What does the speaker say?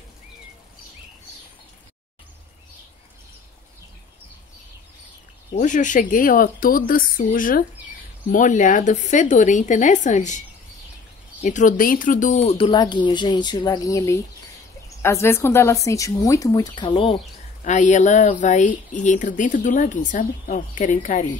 Hoje eu cheguei, ó, toda suja, molhada, fedorenta, né, Sandy? Entrou dentro do laguinho, gente, o laguinho ali. Às vezes, quando ela sente muito, muito calor, aí ela vai e entra dentro do laguinho, sabe? Ó, querendo carinho.